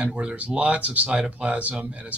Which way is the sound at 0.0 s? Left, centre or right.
Right.